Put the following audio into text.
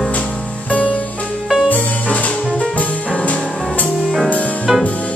(no speech)